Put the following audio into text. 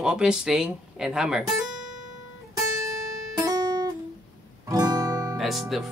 Open string and hammer. That's the